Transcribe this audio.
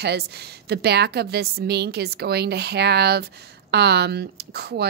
Because the back of this mink is going to have quite